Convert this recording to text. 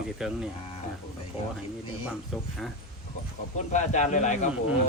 สิถึงนี่นะ ขอให้มีแต่ความสุขนะ ขอบคุณพระอาจารย์หลายๆ ครับผม